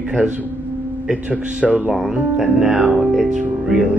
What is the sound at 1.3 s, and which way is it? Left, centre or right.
Speech, right.